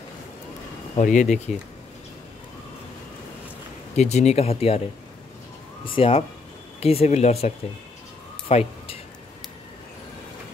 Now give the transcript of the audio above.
और ये देखिए, ये जीनी का हथियार है, इसे आप किसी से भी लड़ सकते हैं। फाइट।